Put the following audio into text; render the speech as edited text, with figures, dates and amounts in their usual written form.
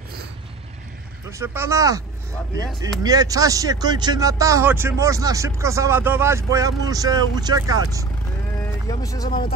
Proszę pana, mnie czas się kończy na Tahoe, czy można szybko załadować, bo ja muszę uciekać. Ja myślę, że mamy.